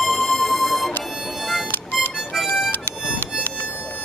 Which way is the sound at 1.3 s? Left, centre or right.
Centre.